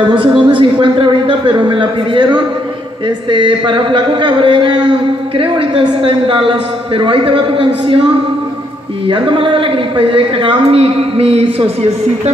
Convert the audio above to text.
No sé dónde se encuentra ahorita, pero me la pidieron. Para Flaco Cabrera, creo ahorita está en Dallas, pero ahí te va tu canción. Y ando mala de la gripa y de acá mi sociecita.